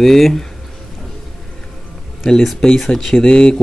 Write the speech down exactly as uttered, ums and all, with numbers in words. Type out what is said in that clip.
D, el Space H D.